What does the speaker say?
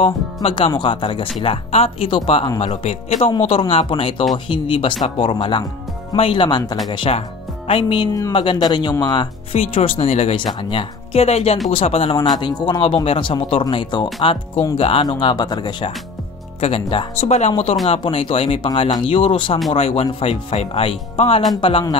Magkamukha talaga sila. At ito pa ang malupit. Itong motor nga po na ito, hindi basta forma lang. May laman talaga siya. I mean, maganda rin yung mga features na nilagay sa kanya. Kaya dahil dyan, pag-usapan na lamang natin kung ano nga bang meron sa motor na ito at kung gaano nga ba talaga siya kaganda. So bale, ang motor nga po na ito ay may pangalang Euro Samurai 155i. Pangalan pa lang.